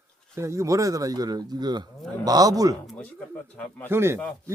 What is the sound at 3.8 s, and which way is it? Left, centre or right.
Speech, right.